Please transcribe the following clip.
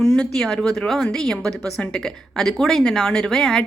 360 ரூபா வந்து 80%க்கு. அது கூட இந்த 400 ரூபாய் ஆட்.